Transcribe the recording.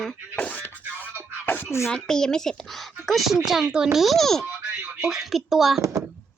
1 ล้านปียังไม่เสร็จ ก็ชินจังตัวนี้ โอ้ยผิดตัว